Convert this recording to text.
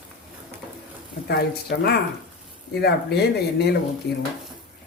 தாளிச்சிட்டோமா, இதை அப்படியே இந்த எண்ணெயில் ஊற்றிடுவோம்.